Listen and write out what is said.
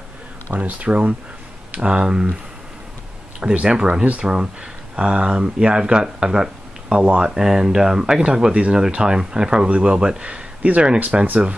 On his throne. There's the Emperor on his throne. Yeah, I've got a lot, and I can talk about these another time, and I probably will, but these are inexpensive.